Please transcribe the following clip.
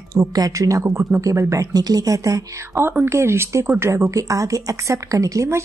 वो कैटरीना को घुटनों के बल बैठने के लिए कहता है और उनके रिश्ते को ड्रैगो के आगे एक्सेप्ट करने के लिए।